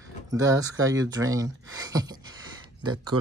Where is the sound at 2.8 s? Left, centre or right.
Right.